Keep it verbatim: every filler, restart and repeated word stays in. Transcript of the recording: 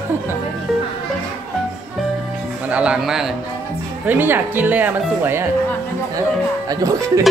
มันอลังมากเลย เฮ้ยไม่อยากกินเลยอ่ะมันสวยอ่ะ อายุคืน